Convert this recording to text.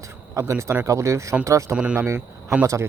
আফগানিস্তানের কাবুলে সন্ত্রাস দমনের নামে হামলা চালিয়েছে।